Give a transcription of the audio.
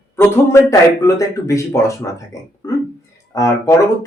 প্রথমের টাইপগুলোতে একটু বেশি পড়াশোনা থাকে, আর পরবর্তী।